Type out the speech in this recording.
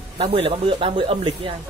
30 là 30 âm lịch nha anh.